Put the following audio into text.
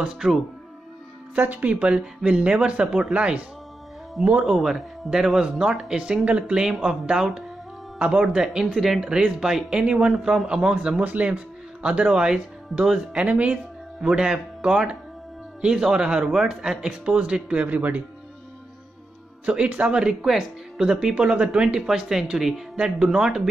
Was true. Such people will never support lies. Moreover, there was not a single claim of doubt about the incident raised by anyone from amongst the Muslims. Otherwise, those enemies would have caught his or her words and exposed it to everybody. So it's our request to the people of the 21st century that do not be